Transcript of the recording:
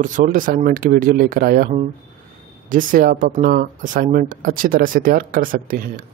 और solved assignment की video लेकर आया हूं, जिससे आप अपना असाइनमेंट अच्छी तरह से तैयार कर सकते हैं।